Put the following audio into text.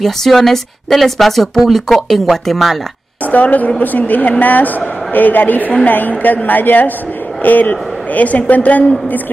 Expropiaciones del espacio público en Guatemala. Todos los grupos indígenas, garífuna, incas, mayas, se encuentran